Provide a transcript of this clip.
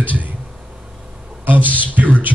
Of spiritual.